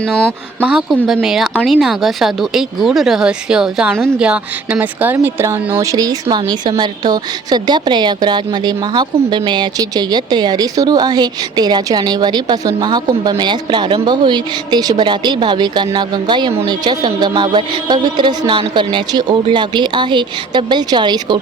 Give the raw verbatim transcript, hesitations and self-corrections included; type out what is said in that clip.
महाकुंभमेळा आणि नागा साधू एक गूढ रहस्य जाणून घ्या. नमस्कार मित्रांनो, श्री स्वामी समर्थ. सध्या प्रयागराजमध्ये महाकुंभमेळ्याची जय्यत तयारी सुरू आहे. तेरा जानेवारीपासून महाकुंभमेळ्यास प्रारंभ होईल. देशभरातील भाविकांना गंगा यमुनेच्या संगमावर पवित्र स्नान करण्याची ओढ लागली आहे. तब्बल चाळीस कोटी.